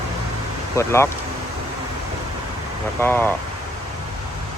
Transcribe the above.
ปลดล็อก แล้วก็